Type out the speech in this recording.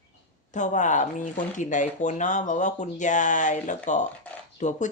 ถ้าว่ามีคนกิ๋นหลายคนเนาะ บ่ว่าคุณยาย แล้วก็ตั๋วผู้